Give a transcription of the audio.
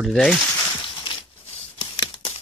Today.